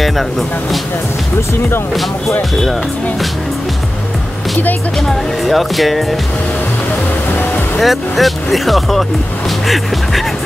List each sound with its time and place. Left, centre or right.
5.0 s speech: centre
7.3 s music: left
7.8 s speech: centre